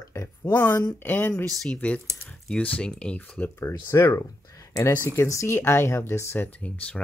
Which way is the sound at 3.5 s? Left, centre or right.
Left.